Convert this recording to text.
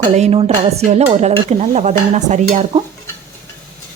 குழையணுன்ற அவசியம் இல்லை. ஓரளவுக்கு நல்லா வதங்கினா சரியாக இருக்கும்.